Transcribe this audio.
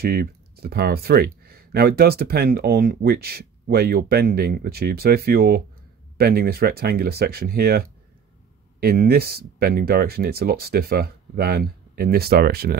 Tube to the power of 3. Now it does depend on which way you're bending the tube. So if you're bending this rectangular section here, in this bending direction it's a lot stiffer than in this direction.